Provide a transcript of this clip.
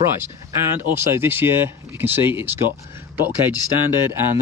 Price. And also this year, you can see it's got bottle cage standard, and